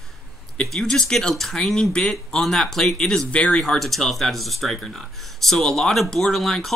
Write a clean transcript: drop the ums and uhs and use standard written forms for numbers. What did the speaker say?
If you just get a tiny bit on that plate, it is very hard to tell if that is a strike or not. So a lot of borderline